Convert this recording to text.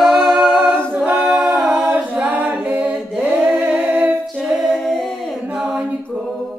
Розважали дівчиноньку.